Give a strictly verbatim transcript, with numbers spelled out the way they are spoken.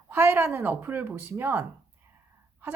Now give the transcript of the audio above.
화해라는 어플을 보시면.